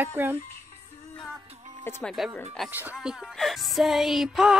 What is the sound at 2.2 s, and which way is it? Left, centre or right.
Speech, centre.